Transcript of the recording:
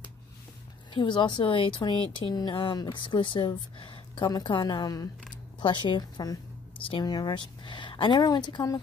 He was also a 2018 exclusive Comic-Con plushie from Steven Universe. I never went to Comic.